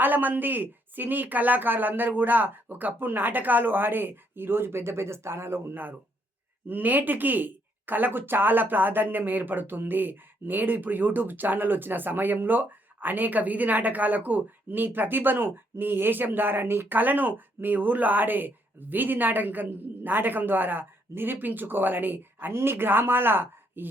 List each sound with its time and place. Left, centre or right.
0.0 s speech: right
6.7 s speech: right